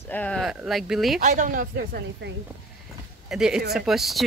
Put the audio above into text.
Like belief? I don't know if there's anything. It's supposed to.